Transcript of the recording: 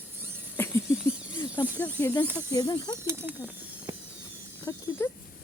Tamam, kalk yerden, kalk yerden, kalk yerden, kalk. Kalk yerden.